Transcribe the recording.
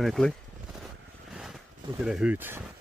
Definitely. Look at that hood.